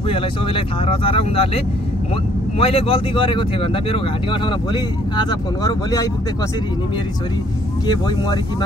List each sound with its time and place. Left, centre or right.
0.1 s speech: centre
2.6 s speech: centre
7.8 s speech: centre